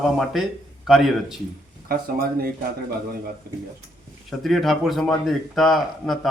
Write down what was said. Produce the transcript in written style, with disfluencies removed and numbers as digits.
માટે કાર્યરત છીએ. ખાસ સમાજને એક તાંતણે બાંધવાની વાત કરી રહ્યા છો. ક્ષત્રિય ઠાકોર સમાજને એકતાના.